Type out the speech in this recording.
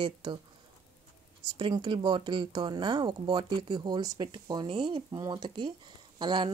చేత్తో స్ప్రింకిల్ బాటిల్తో ఒక బాటిల్కి హోల్స్ పెట్టుకొని మూతకి అలా.